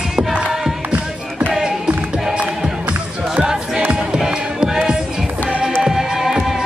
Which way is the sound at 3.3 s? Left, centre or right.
Centre.